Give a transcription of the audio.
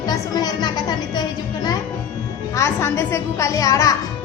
1ᱴᱟ ᱥᱚᱢᱚᱭ ᱦᱮᱡ ᱨᱮᱱᱟᱜ ᱠᱟᱛᱷᱟ, ᱱᱤᱛᱚᱜ ᱦᱤᱡᱩᱜ ᱠᱟᱱᱟᱭ᱾ ᱟᱨ ᱥᱟᱸᱫᱮᱥ ᱟᱹᱜᱩ ᱠᱟᱜ ᱞᱮᱭᱟ ᱟᱲᱟᱜ᱾